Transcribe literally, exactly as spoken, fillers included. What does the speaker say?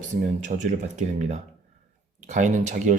없으면 저주를 받게 됩니다. 가인은 자기.